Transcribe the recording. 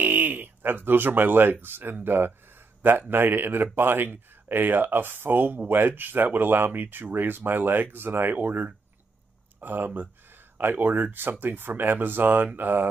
Those are my legs. And that night I ended up buying a foam wedge that would allow me to raise my legs. And I ordered something from Amazon.